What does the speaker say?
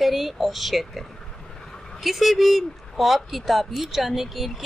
करें और शेयर करें। किसी भी ख्वाब की ताबीर जानने के लिए।